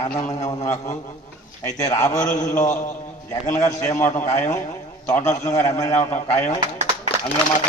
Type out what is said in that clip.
ఆనందంగా ఉంది నాకు. అయితే రాబోయే రోజుల్లో జగన్ గారు సీఎం అవటం ఖాయం, తోట నరసింహ గారు ఎమ్మెల్యే అవటం ఖాయం. అందులో మాత్రం.